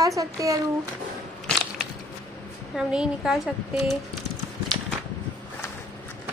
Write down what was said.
सकते अरू, हम नहीं निकाल सकते।